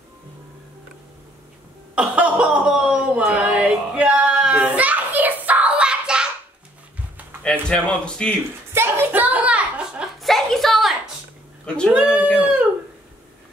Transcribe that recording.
Oh my God! Thank you so much! And tell Uncle Steve. Thank you so much! Thank you so much! Go turn on the camera.